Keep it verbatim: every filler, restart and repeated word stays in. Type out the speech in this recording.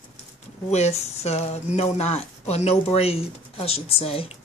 with uh, no knot, or no braid, I should say.